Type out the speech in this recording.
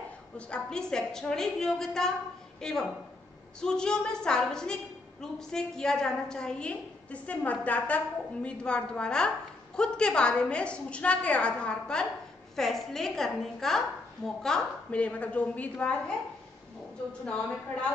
उस अपनी शैक्षणिक योग्यता एवं सूचियों में सार्वजनिक रूप से किया जाना चाहिए, जिससे मतदाता को उम्मीदवार द्वारा खुद के बारे में सूचना के आधार पर फैसले करने का मौका मिले। मतलब जो उम्मीदवार है, जो चुनाव में खड़ा।